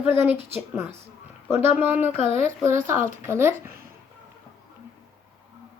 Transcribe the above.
Sıfırdan 2 çıkmaz. Buradan 10 kalır. Burası 6 kalır.